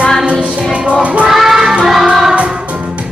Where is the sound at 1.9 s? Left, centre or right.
Centre.